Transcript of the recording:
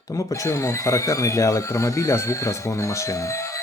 То ми почуємо характерний для електромобіля звук розгону машини.